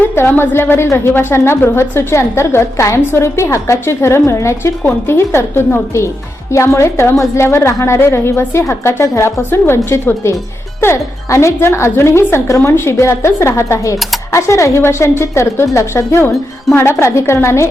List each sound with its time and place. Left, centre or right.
0.0 s a woman's voice: left